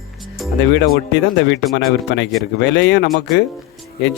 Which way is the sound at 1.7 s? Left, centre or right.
Left.